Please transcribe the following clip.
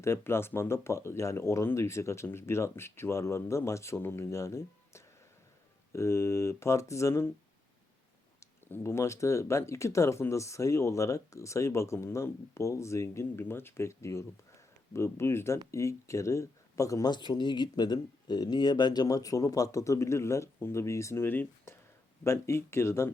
Deplasmanda yani oranı da yüksek açılmış. 1.60 civarlarında maç sonunun yani. Partizan'ın bu maçta ben iki tarafında sayı olarak sayı bakımından bol zengin bir maç bekliyorum. Bu yüzden ilk yarı bakın maç sonu iyi gitmedim. Niye? Bence maç sonu patlatabilirler. Bunun da bilgisini vereyim. Ben ilk yarıdan